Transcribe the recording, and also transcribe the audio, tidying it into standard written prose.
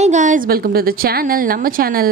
Hi guys, welcome to the channel. நம்ம channel.